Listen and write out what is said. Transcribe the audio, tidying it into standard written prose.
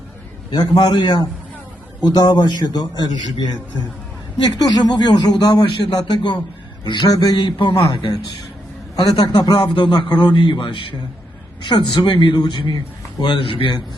Jak Maryja udała się do Elżbiety. Niektórzy mówią, że udała się dlatego, żeby jej pomagać, ale tak naprawdę ona chroniła się przed złymi ludźmi u Elżbiety.